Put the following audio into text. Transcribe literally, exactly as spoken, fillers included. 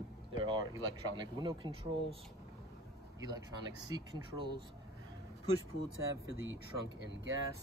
There are electronic window controls, electronic seat controls, push-pull tab for the trunk and gas.